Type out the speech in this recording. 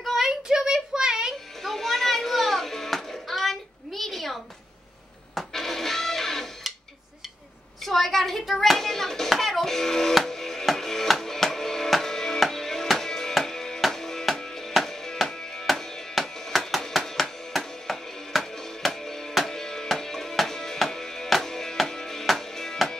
Going to be playing the one I love on medium. So I got to hit the red and the pedal.